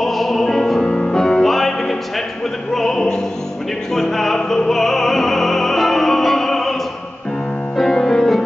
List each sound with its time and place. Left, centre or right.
0.0 s music: centre
1.2 s music: centre
2.7 s opera: centre
3.9 s music: centre